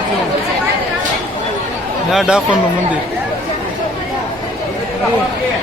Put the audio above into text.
આ ડાકોરનું મંદિર.